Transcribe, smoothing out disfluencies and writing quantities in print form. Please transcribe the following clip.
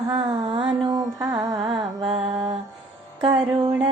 మహానుభావ. కరుణ.